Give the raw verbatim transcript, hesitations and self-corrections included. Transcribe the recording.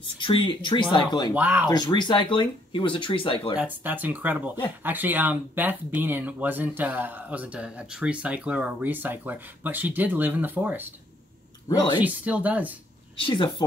Tree tree Wow. cycling. Wow. There's recycling. He was a tree cycler. That's that's incredible. Yeah. Actually, um, Beth Beenen wasn't uh, wasn't a, a tree cycler or a recycler, but she did live in the forest. Really? Yeah, she still does. She's a